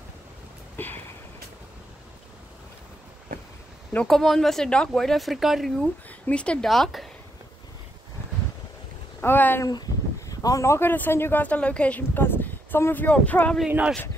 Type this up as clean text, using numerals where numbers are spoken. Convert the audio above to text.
No, come on, Mr. Duck. White Africa, you, Mr. Duck. Oh, and I'm not gonna send you guys the location because some of you are probably not.